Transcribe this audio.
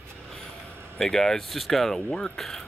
Hey guys, just got out of work.